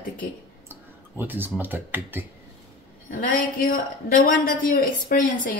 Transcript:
Tiki. What is matakite? Like you, the one that you're experiencing.